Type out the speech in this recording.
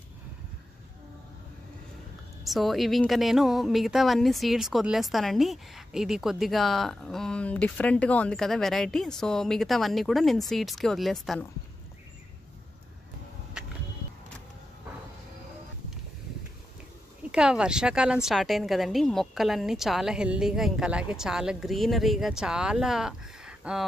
So ఇవి ఇంకా నేను మిగతావన్నీ సీడ్స్కి వదిలేస్తానండి. ఇది కొద్దిగా డిఫరెంట్గా ఉంది కదా వెరైటీ, సో మిగతావన్నీ కూడా నేను సీడ్స్కి వదిలేస్తాను. ఇక వర్షాకాలం స్టార్ట్ అయింది కదండి, మొక్కలన్నీ చాలా హెల్దీగా ఇంకా అలాగే చాలా గ్రీనరీగా చాలా